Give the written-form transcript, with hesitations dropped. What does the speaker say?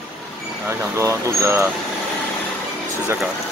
然后想说肚子饿，吃这个。